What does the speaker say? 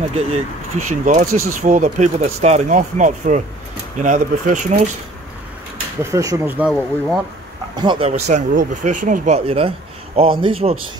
Get your fishing guides. This is for the people that's starting off, not for, you know, the professionals. Professionals know what we want. Not that we're saying we're all professionals, but you know. Oh, and these rods.